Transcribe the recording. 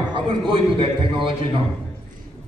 I'm going to go into that technology now.